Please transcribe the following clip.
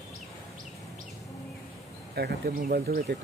এক হাতে মোবাইল ধরে একটু।